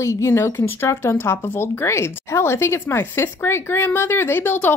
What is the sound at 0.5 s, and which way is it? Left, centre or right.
A woman's voice, left.